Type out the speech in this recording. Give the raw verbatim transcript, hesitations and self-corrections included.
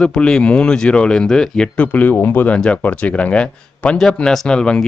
புள்ளி மூணு ஜீரோலேருந்து எட்டு புள்ளி ஒம்பது அஞ்சாக குறைச்சிக்கிறாங்க. பஞ்சாப் நேஷனல் வங்கி.